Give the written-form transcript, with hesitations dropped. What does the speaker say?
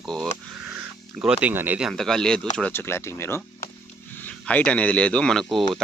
గ్రోతింగ్ అనేది అంతగా లేదు. చూడొచ్చు క్లారిటీ మీరు, హైట్ అనేది లేదు మనకు.